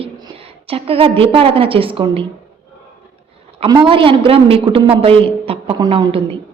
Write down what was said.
చక్కగా దీపారాధన చేసుకోండి. అమ్మవారి అనుగ్రహం మీ కుటుంబంపై తప్పకుండా ఉంటుంది.